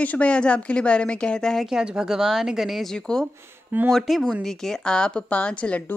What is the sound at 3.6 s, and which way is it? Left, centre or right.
Speech, right.